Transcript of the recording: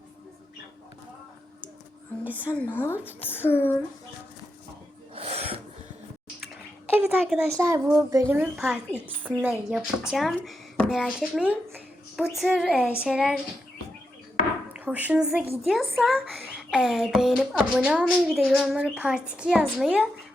Anne, sen ne yaptın? Evet arkadaşlar, bu bölümün part 2'sinde yapacağım. Merak etmeyin. Bu tür şeyler hoşunuza gidiyorsa beğenip abone olmayı, bir de yorumlara part 2 yazmayı.